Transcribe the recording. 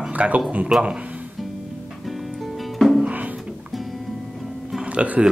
การควบคุมกล้อง ก็คือ